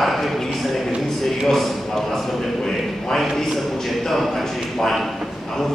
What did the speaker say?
Ar trebui să ne gândim serios la un astfel de proiect. Mai întâi să bugetăm acești bani anul.